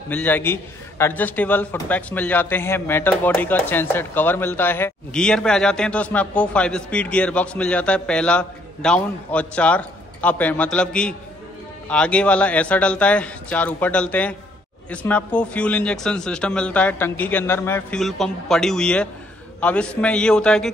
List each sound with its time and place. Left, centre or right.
0.1 s a man's voice: centre